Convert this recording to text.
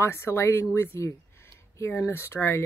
Isolating with you here in Australia.